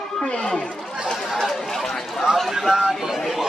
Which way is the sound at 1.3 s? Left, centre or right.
Centre.